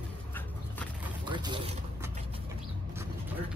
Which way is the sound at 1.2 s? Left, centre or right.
Centre.